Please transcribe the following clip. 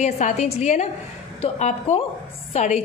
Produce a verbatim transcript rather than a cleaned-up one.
सात इंच लिया ना, तो आपको साढ़े।